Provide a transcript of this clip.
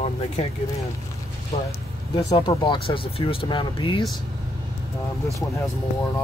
And they can't get in. But this upper box has the fewest amount of bees. This one has more, and